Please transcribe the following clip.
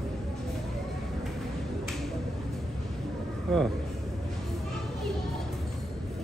Oh.